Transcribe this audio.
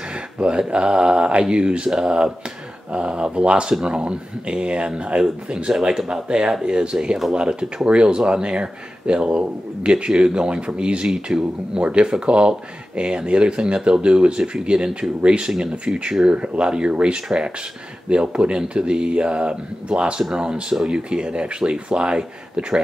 But I use Velocidrone, and things I like about that is they have a lot of tutorials on there. They'll get you going from easy to more difficult. And the other thing that they'll do is if you get into racing in the future, a lot of your racetracks they'll put into the Velocidrone so you can actually fly the track.